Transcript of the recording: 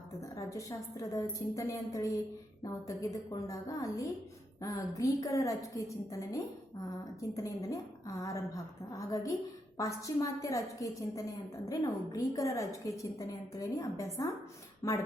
ಆಗ್ತದೆ. ರಾಜ್ಯಶಾಸ್ತ್ರದ ಚಿಂತನೆ ಅಂತೇಳಿ ನಾವು ತೆಗೆದುಕೊಂಡಾಗ ಅಲ್ಲಿ ಗ್ರೀಕರ ರಾಜಕೀಯ ಚಿಂತನೆಯಿಂದಲೇ ಆರಂಭ ಆಗ್ತದೆ. ಹಾಗಾಗಿ ಪಾಶ್ಚಿಮಾತ್ಯ ರಾಜಕೀಯ ಚಿಂತನೆ ಅಂತಂದರೆ ನಾವು ಗ್ರೀಕರ ರಾಜಕೀಯ ಚಿಂತನೆ ಅಂತೇಳಿ ಅಭ್ಯಾಸ.